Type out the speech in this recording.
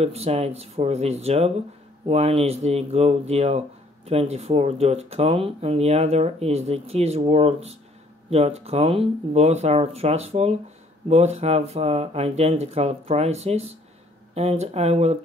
Websites for this job. One is the godeal24.com and the other is the keysworlds.com. Both are trustful, both have identical prices, and I will